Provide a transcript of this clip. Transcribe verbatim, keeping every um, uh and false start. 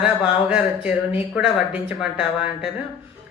బావగారు వచ్చారు, నీకు కూడా వడ్డించమంటావా అంటాను.